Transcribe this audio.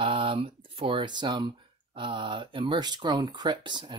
for some immersed grown crypts.